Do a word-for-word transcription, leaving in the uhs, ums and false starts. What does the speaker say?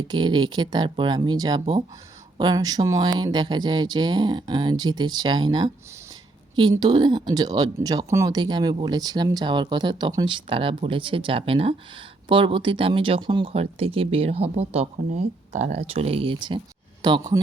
রেখে তারপর আমি যাব। অনেক সময় দেখা যায় যে যেতে চায় না, কিন্তু যখন ওদেরকে আমি বলেছিলাম যাওয়ার কথা তখন তারা বলেছে যাবে না। পরবর্তীতে আমি যখন ঘর থেকে বের হব তখনই তারা চলে গিয়েছে। তখন।